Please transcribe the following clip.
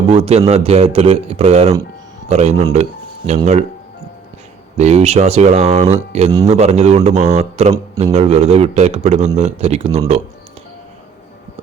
അൻകബൂത്ത് എന്ന അധ്യായത്തിൽ ഇപ്രകാരം പറയുന്നുണ്ട്: ഞങ്ങൾ ദൈവവിശ്വാസികളാണ് എന്ന് പറഞ്ഞതുകൊണ്ട് മാത്രം നിങ്ങൾ വെറുതെ വിട്ടേക്കപ്പെടുമെന്ന് ധരിക്കുന്നുണ്ടോ?